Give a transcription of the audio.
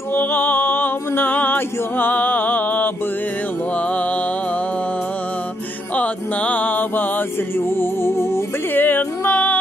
Темная была одна возлюбленная.